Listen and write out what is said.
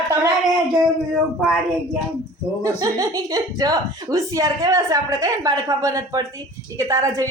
તમે તારે જેવી ઉપાડી ગયા. તો પછી. જો હોશિયાર કેવા છે, આપણે કહીએ ને બાને ખબર નથી પડતી. ઈ કે તારા જેવી.